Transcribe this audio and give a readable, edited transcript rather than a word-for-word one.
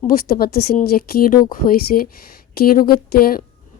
বুঝতে পারতেছেন যে কী রোগ হয়েছে, কী রোগের।